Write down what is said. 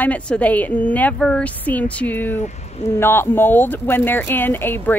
So they never seem to not mold when they're in a brick.